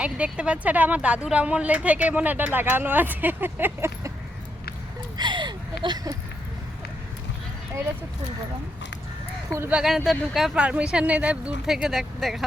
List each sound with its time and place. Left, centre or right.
0.0 s speech: centre; by 4.1 s right
5.1 s a sound: right
9.8 s speech: centre
10.5 s speech: centre